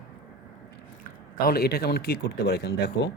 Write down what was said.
তাহলে এটাকে আমরা কী করতে পারি এখানে দেখো।